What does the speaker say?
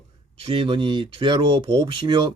주의 눈이 주야로 보옵시며.